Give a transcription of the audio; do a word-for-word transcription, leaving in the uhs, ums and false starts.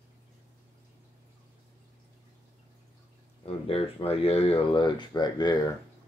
Oh, there's my yo-yo loach back there.